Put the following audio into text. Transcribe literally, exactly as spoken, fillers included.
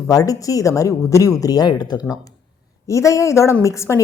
வடித்து இதை மாதிரி உதிரி உதிரியாக எடுத்துக்கணும். இதையும் இதோட மிக்ஸ் பண்ணி.